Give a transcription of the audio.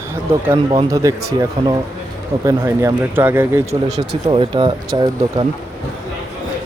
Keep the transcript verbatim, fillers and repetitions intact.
দোকান বন্ধ দেখছি, এখনও ওপেন হয়নি। আমরা একটু আগে আগেই চলে এসেছি। তো এটা চায়ের দোকান।